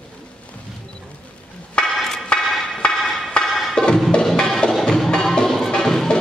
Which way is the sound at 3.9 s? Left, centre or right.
Left.